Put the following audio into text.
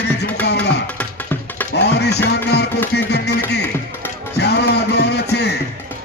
बीच मुकाबला, बहुत ही शानदार कुश्ती दंगल की। शाबाश, बहुत अच्छे।